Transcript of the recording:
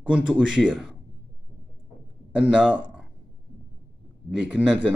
كنت أشير أن اللي كنا.